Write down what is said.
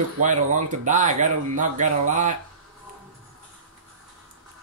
Took quite a long to die, not gonna lie.